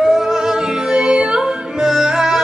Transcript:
You're